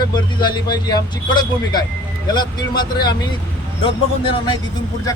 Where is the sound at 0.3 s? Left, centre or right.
Centre.